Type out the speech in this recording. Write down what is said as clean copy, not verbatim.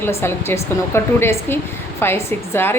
Select చేసుకుని ఒక 2 డేస్కి 5-6 సారీస్.